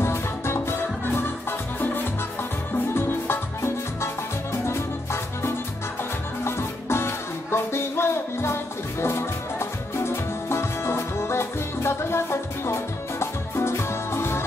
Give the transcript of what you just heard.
Y continué mi viaje sin con nubecitas ellas escribo.